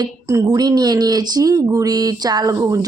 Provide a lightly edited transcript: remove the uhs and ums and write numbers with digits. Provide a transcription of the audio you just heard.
গুঁড়ি নিয়ে নিয়েছি, গুঁড়ি চাল।